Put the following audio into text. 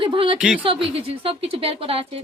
ভাঙা সব কিছু বের করা আছে।